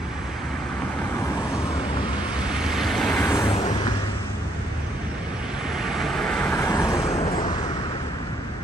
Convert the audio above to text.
(no speech)